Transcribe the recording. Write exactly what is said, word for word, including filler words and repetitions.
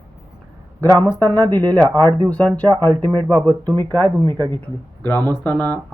ग्रामस्थांना दिलेल्या आठ दिवसांच्या अल्टिमेटबाबत तुम्ही काय भूमिका घेतली? ग्रामस्थांना.